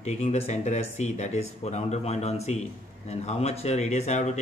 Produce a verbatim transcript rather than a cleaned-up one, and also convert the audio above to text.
Taking the center as C, that is for rounder point on C, then how much radius I have to take?